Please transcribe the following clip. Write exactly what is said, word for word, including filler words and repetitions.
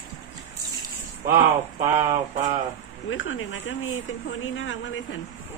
ว้าวว้าวว้าว อุ้ยของเด็กน้อยก็มีเป็นโพนี่น่ารักมากเลยสัน